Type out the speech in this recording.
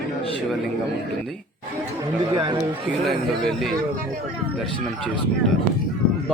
శివలింగం ఉంటుంది. క్యూ లైన్లో వెళ్ళి దర్శనం చేసుకుంటారు.